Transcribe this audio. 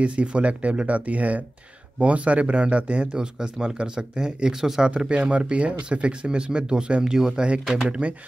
सीफोलैक tablet आती है, बहुत सारे ब्रांड आते हैं, तो उसका इस्तेमाल कर सकते हैं। 107 रुपये MRP है। सेफिक्सिम इसमें 200 mg होता है एक टैबलेट में।